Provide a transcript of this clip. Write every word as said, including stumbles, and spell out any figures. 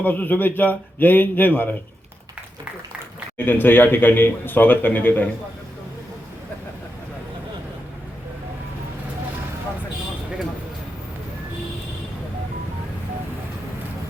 पासून शुभेच्छा. जय हिंद, जय महाराष्ट्र. त्यांचं या ठिकाणी स्वागत करण्यात येत आहे.